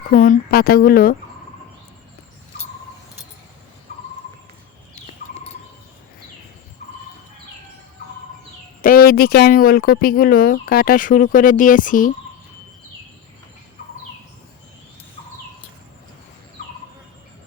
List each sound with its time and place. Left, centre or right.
0.1 s speech: left
8.8 s speech: left